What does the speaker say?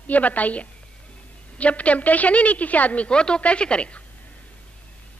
ये बताइए, जब टेम्पटेशन ही नहीं किसी आदमी को तो वो कैसे करेगा?